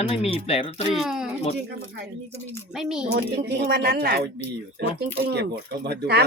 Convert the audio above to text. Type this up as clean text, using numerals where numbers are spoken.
ไม่มีแปลกลอตเตอรี่หมด ไม่มี หมดจริง ๆ วันนั้นน่ะ มีอยู่ หมดจริงๆ เก็บหมดก็มาดู ถาม